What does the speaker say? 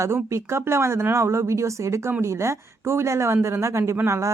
அதுவும் பிக்கப்பில் வந்ததுனால அவ்வளோ வீடியோஸ் எடுக்க முடியல. டூ வீலரில் வந்திருந்தால் கண்டிப்பாக நல்லா.